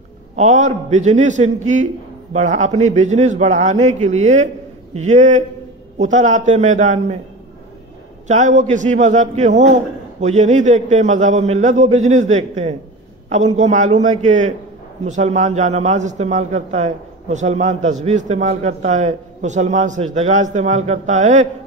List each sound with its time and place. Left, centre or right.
0.4 s a man's voice: right
8.3 s a man's voice: right